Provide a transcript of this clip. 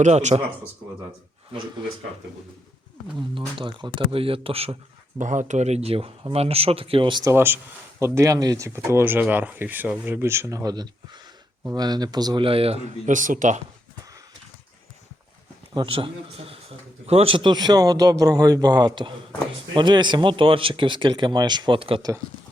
Гаряча. Тут зверху складати. Може, колись карти будуть. Ну так, у тебе є то, що багато рядів. У мене що таке, о, стелаж один і типу того вже верх, і все, вже більше не годен. У мене не дозволяє висота. Коротше, тут всього доброго і багато. От дивися, моторчиків скільки маєш фоткати.